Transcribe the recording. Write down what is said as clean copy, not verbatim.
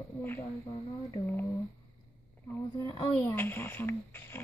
What was I gonna do? Oh yeah, I got some.